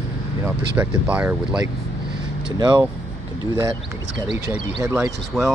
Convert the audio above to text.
You know, a prospective buyer would like to know. You can do that. I think it's got HID headlights as well.